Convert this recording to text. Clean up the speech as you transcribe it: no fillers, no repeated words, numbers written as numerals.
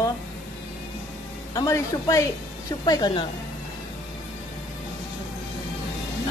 あまりしょっぱいかな。